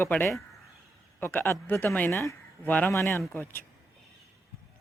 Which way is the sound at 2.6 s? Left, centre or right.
Left.